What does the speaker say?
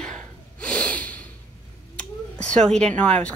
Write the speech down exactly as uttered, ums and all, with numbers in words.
So he didn't know I was